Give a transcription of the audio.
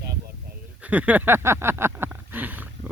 ตาบอดข้างหนึ่ง